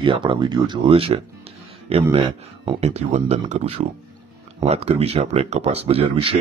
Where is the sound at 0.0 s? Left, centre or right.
Centre.